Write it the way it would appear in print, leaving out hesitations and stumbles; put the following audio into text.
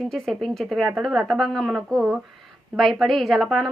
శపించితివి. అతడు వ్రతభంగమునకు భయపడి జలపానం.